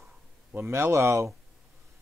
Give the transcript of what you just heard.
LaMelo.